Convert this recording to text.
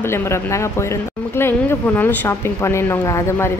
மகாபலிபுரம் தாங்க போயிருந்தோம். நமக்குலாம் எங்கே போனாலும் ஷாப்பிங் பண்ணிடணுங்க. அது மாதிரி.